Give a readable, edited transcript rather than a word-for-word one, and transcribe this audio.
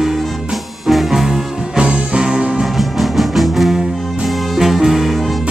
(no speech)